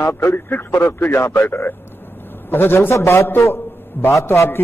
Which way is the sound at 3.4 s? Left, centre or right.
Left.